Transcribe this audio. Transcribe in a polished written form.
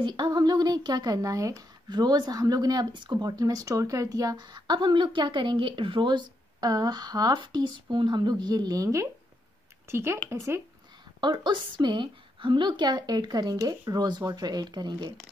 अब हम लोगों ने क्या करना है, रोज़ हम लोगों ने अब इसको बॉटल में स्टोर कर दिया। अब हम लोग क्या करेंगे, रोज़ हाफ टी स्पून हम लोग ये लेंगे, ठीक है, ऐसे, और उसमें हम लोग क्या ऐड करेंगे, rose water add करेंगे।